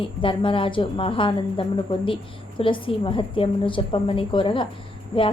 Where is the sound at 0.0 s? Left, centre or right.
Left.